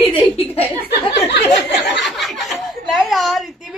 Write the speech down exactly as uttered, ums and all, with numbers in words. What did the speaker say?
देखी गए। नहीं यार, इतनी भी।